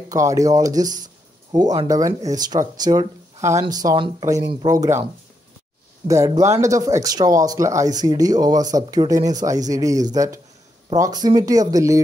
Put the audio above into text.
Cardiologists who underwent a structured hands-on training program. The advantage of extravascular ICD over subcutaneous ICD is that proximity of the lead